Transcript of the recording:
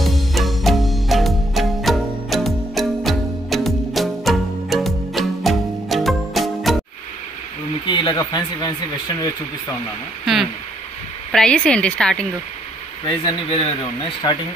ఇప్పుడు మీకు ఇలాగ fancy fancy western wear చూపిస్తా ఉన్నాను. ప్రైస్ ఏంటి స్టార్టింగ్? ప్రైస్ అన్ని వేరే వేరే ఉన్నాయి. స్టార్టింగ్.